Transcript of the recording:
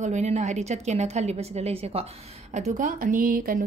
ꯂꯣꯏꯅꯅ ꯍꯥꯏꯗꯤ ꯆꯠꯀꯦꯅ ꯈꯜꯂꯤꯕ ꯁꯤꯗ ꯂꯩꯁꯦꯀꯣ꯫ ꯑꯗꯨꯒ ꯑꯅꯤ ꯀꯩꯅꯣ꯫